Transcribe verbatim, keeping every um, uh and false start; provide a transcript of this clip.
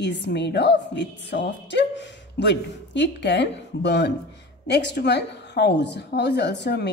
Is made of with soft wood. It can burn. Next one, house. House also made.